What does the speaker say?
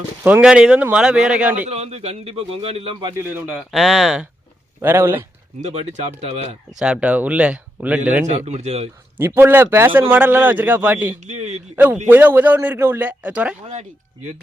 கொங்காணி இது வந்து மழை பெய்யறக்காண்டி. வந்து கண்டிப்பா கொங்காணி இல்லாம பாட்டி எழுதணும்டா. ஆ, வேற உள்ள. இந்த பாட்டி சாப்பிட்டாவ? சாப்பிட்டா உள்ள உள்ள ரெண்டு. சாப்பிட்டு முடிச்சாவ. இப்போ உள்ள பேஷன் மாடல்லாம் வச்சிருக்கா பாட்டி. இட்லி இட்லி. ஏ, ஏதோ ஒன்று இருக்கு உள்ள துறை.